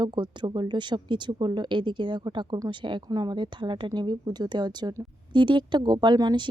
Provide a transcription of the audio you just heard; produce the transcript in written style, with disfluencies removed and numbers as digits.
গোত্র বললো, সব কিছু বললো। এদিকে দেখো ঠাকুরমশাই এখন আমাদের থালাটা নেবে পুজো দেওয়ার জন্য। দিদি একটা গোপাল মানসিক।